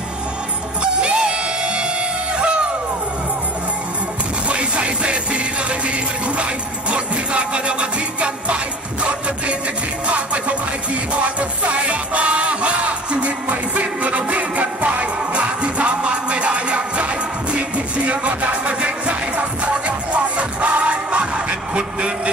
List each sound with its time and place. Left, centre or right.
0.9 s music: right
4.5 s music: right
10.0 s music: right
15.3 s music: right